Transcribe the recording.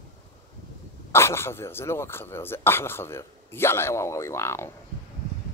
אחלה חבר, זה לא רק חבר, זה אחלה חבר. יאללה, וואו וואו וואו.